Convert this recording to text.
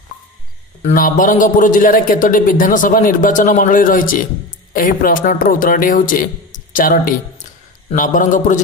ନବରଙ୍ଗପୁର ଜିଲ୍ଲାରେ କେତୋଟି ବିଧାନସଭା ନିର୍ବାଚନ ମଣ୍ଡଳୀ ରହିଛି? ଏହି ପ୍ରଶ୍ନଟିର ଉତ୍ତରଟି ହେଉଛି 4ଟି। ନବରଙ୍ଗପୁର।